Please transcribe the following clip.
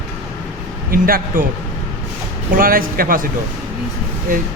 Inductor, polarised capacitor.